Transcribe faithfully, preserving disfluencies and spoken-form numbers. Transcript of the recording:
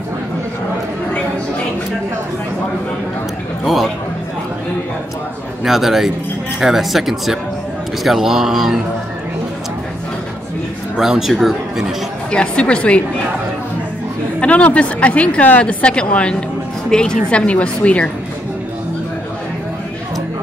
Oh well. Now that I have a second sip, it's got a long brown sugar finish. Yeah, super sweet. I don't know if this, I think uh, the second one, the eighteen seventy, was sweeter.